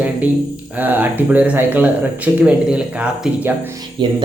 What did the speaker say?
വേണ്ടി അടിപൊളി ഒരു സൈക്കിൾ റിക്ഷയ്ക്ക് വേണ്ടി നിങ്ങൾ കാത്തിരിക്കാം.